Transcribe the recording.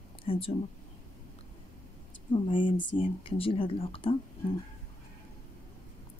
هانتوما تبعوا معايا مزيان. كنجي لهاد العقدة.